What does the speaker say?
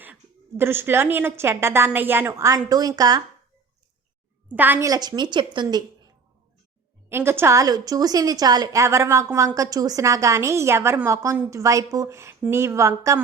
దృష్టిలో నేను చెడ్డదాన్నయ్యాను అంటూ ఇంకా ధాన్యలక్ష్మి చెప్తుంది. ఇంకా చాలు, చూసింది చాలు. ఎవరి వంక చూసినా కానీ ఎవరి ముఖం వైపు నీ వంక.